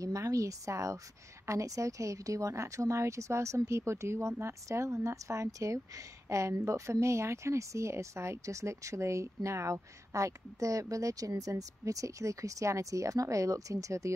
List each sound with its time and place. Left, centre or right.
0.0 s a woman's voice: right